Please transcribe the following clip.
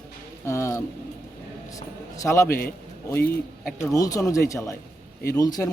চালাবে ওই একটা রুলস অনুযায়ী চালায়। এই রুলসের।